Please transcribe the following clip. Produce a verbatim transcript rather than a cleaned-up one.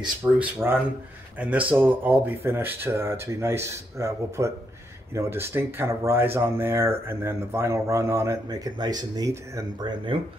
Spruce run, and this will all be finished uh, to be nice. Uh, we'll put, you know, a distinct kind of rise on there and then the vinyl run on it, make it nice and neat and brand new.